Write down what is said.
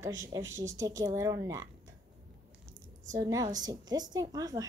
If she's taking a little nap. So now let's take this thing off of